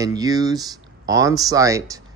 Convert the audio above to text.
Use on site.